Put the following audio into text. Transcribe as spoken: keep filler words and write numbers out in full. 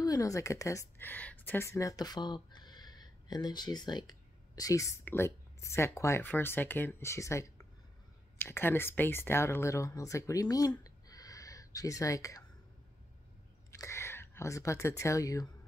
I was like, a test, testing out the fob. And then she's like, she's like sat quiet for a second. And she's like, I kind of spaced out a little. I was like, what do you mean? She's like, I was about to tell you.